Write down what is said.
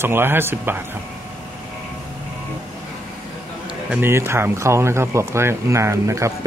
250 บาทครับ อันนี้ถามเขานะครับบอกว่านานนะครับ